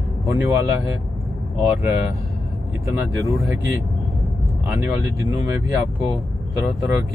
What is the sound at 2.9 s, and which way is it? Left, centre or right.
Speech, centre.